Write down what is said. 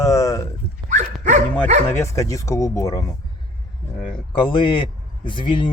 Піднімати навіска дискову борону. Коли звільняють.